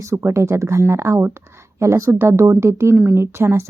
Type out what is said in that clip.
सुकट याच्यात घालणार आहोत. यालासुद्धा 2 ते 3 मिनिट छान असं.